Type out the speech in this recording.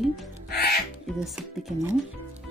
இதை சுற்றிக்கணும்.